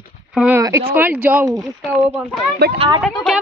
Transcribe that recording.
हाँ, it's called जौ। इसका वो बनता है। बट आटा तो क्या?